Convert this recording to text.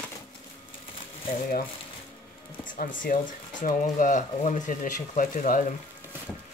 There we go. It's unsealed. It's no longer a limited edition collected item.